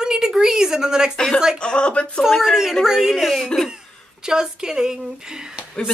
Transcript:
degrees, and then the next day it's like, oh, but it's 40 and raining. Just kidding.